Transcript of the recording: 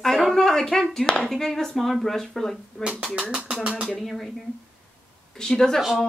I don't know. I can't do that. I think I need a smaller brush for like right here because I'm not getting it right here. Because she does it all.